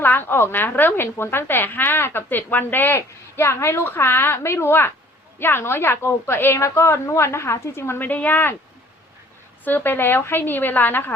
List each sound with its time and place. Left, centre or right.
0.0 s a woman's voice: left
9.6 s a woman's voice: left